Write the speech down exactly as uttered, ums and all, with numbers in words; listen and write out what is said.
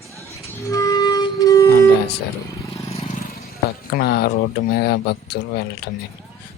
అని రాశారు. పక్కన రోడ్డు మీద భక్తులు వెళ్ళటం.